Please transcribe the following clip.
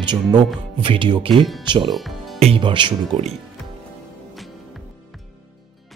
জন্য ভিডিওকে চলো এইবার শুরু করি।